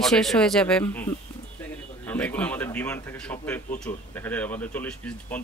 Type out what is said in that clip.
শেষ হয়ে যাবে, কারণ এগুলো আমাদের ডিমান্ড থাকে সপ্তাহে প্রচুর, দেখা যায় আমাদের 40 পিস।